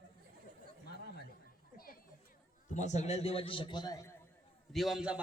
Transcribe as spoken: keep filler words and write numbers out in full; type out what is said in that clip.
मारा आम्हाला. तुम्हाला सगळ्याच देवाची शपथ आहे. देव आमचा.